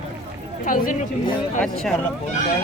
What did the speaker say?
1000 rupees. अच्छा.